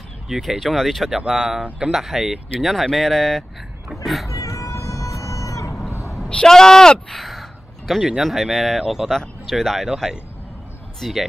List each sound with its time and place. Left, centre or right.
0.3 s speech: centre
1.2 s speech: centre
4.3 s music: left
5.9 s a sound: left
6.4 s speech: centre
9.1 s speech: centre
11.0 s speech: centre